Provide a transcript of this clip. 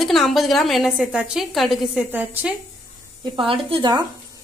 அதுக்கு நான் 50 கிராம் எண்ணெய் சேர்த்தாச்சு, கடுகு சேர்த்தாச்சு. இப்போ அடுத்துதான்.